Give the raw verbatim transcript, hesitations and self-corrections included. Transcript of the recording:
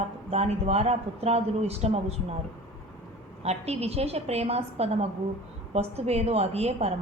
దాని ద్వారా పుత్రాదులు ఇష్టమగుచున్నారు. అట్టి విశేష ప్రేమాస్పదమగు వస్తువేదో అదియే పరమ.